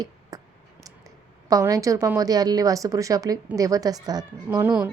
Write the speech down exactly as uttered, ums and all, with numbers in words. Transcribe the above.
एक पाहुण्यांच्या रूपामध्ये आलेले वास्तुपुरुष आपले दैवत असतात. म्हणून.